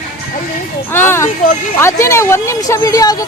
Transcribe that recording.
ಅದೇನೆ 1 ನಿಮಿಷ ವಿಡಿಯೋ ಆಗುತ್ತೆ.